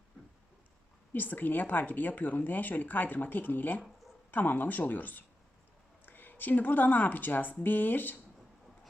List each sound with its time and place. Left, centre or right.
1.1 s speech: left